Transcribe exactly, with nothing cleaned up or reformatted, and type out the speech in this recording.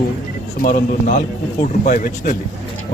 ಸುಮಾರೊಂದು ನಾಲ್ಕು ಕೋಟಿ ರೂಪಾಯಿ ವೆಚ್ಚದಲ್ಲಿ.